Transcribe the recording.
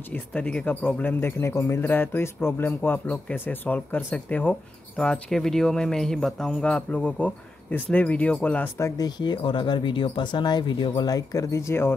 इस तरीके का प्रॉब्लम देखने को मिल रहा है, तो इस प्रॉब्लम को आप लोग कैसे सॉल्व कर सकते हो, तो आज के वीडियो में मैं ही बताऊंगा आप लोगों को। इसलिए वीडियो को लास्ट तक देखिए और अगर वीडियो पसंद आए वीडियो को लाइक कर दीजिए और।